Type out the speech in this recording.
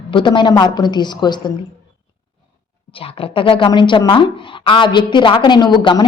అద్భుతమైన మార్పును తీసుకువస్తుంది. జాగ్రత్తగా గమనించమ్మా, ఆ వ్యక్తి రాకని నువ్వు.